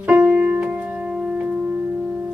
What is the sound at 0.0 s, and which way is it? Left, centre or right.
Music, centre.